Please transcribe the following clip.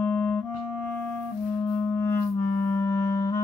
(no speech)